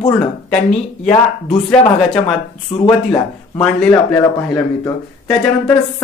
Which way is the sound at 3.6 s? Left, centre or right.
Centre.